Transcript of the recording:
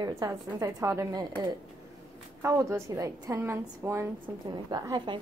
Favorite task since I taught him it. How old was he? Like 10 months, 1, something like that. High five.